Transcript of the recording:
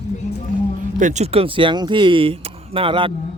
เป็นชุดเครื่องเสียงที่น่ารัก